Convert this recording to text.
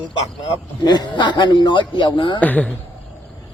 ปักนะครับ หนุ่มน้อยเกี่ยวนะ